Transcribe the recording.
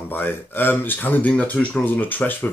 Bei. Ich kann dem Ding natürlich nur so eine Trash-Bewertung.